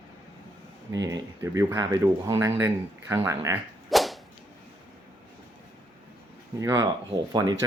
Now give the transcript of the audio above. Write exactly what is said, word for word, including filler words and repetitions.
นี่เดี๋ยวบิวพาไปดูห้องนั่งเล่นข้างหลังนะ นี่ก็โหเฟอร์นิเจ